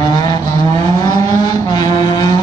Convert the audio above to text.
(no speech)